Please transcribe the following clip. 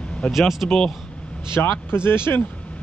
Adjustable shock position.